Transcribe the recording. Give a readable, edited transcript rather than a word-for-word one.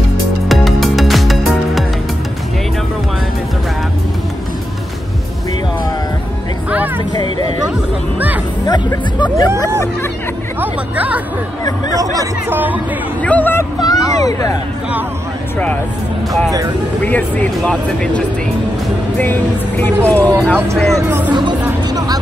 Day number one is a wrap. We are exhausticated. No, you're Oh my God! Nobody told me. You look fine. Oh my God. Trust. We have seen lots of interesting things, people, outfits.